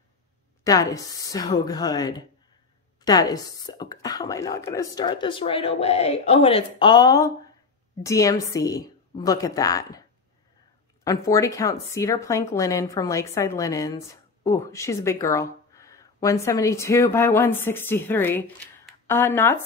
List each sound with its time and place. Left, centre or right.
0.7 s speech: centre
11.1 s speech: centre